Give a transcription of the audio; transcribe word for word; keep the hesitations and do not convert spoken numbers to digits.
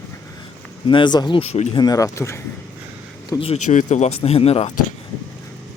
Не заглушують генератори. Тут вже чуєте, власне, генератор.